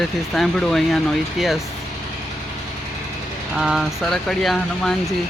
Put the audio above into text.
સાંભળો અહીંયાનો ઇતિહાસ. આ સરકડિયા હનુમાનજી.